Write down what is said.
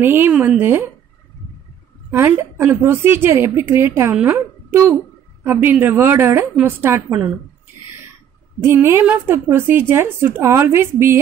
Name வந்து and அந்த procedure எப்படி க்ரியேட் ஆகணும்னா டூ அப்படின்ற வேர்டோட நம்ம ஸ்டார்ட் பண்ணணும். The name of the procedure should always be.